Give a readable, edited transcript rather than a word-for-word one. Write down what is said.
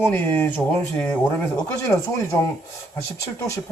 수온이 조금씩 오르면서 엊그제는 수온이 좀 한 17도,